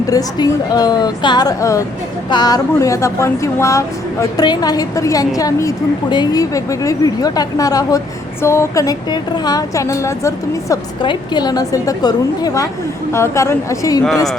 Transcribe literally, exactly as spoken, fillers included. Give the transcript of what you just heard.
Interesting car car म्हणूयात आपण किंवा ट्रेन आहे, तर यांचे आम्ही इथून पुढेही वेगवेगळे व्हिडिओ टाकणार आहोत. सो कनेक्टेड राहा. चॅनलला जर तुम्ही सबस्क्राईब केलं नसेल तर करून ठेवा, अ, कारण असे इंटरेस्टिंग.